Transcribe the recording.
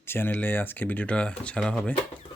চ্যানেলে আজকে ভিডিওটা ছাড়া হবে।